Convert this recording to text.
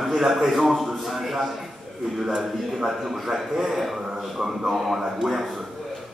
Malgré la présence de Saint-Jacques et de la littérature jacquaire, comme dans la Gwerz.